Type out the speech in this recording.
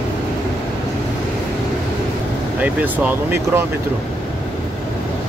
Aí, pessoal, no micrômetro.